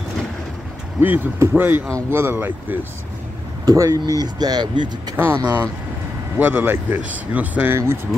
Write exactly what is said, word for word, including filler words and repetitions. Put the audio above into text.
We used to pray on weather like this. Pray means that we used to count on weather like this. You know what I'm saying? We used to